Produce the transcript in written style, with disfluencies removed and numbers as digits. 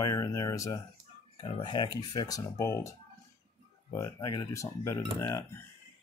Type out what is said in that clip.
In there as a kind of a hacky fix and a bolt, but I got to do something better than that.